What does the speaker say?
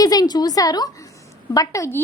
Design చూసారు, but.